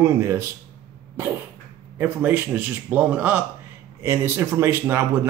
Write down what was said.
Doing this, information is just blowing up, and it's information that I would